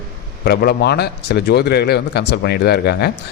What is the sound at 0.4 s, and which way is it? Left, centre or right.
A man's voice, left.